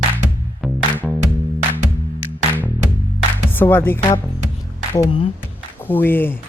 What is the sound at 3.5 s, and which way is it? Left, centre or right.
Speech, centre.